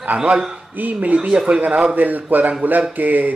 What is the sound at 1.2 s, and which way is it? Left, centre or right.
Speech, right.